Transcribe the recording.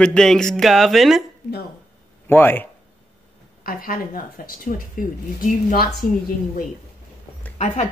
For Thanksgiving? No. Why? I've had enough. That's too much food. Do you not see me gaining weight? I've had